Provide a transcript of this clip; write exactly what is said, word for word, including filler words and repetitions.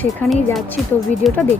সেখানেই যাচ্ছি। তো ভিডিওটা দেখ।